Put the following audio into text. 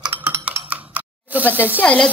அடுப்பு பற்ற வச்சு அதில்